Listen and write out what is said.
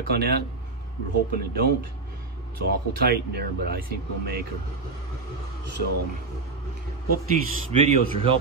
On that, we're hoping it don't. It's awful tight in there, but I think we'll make her. So, hope these videos are helpful.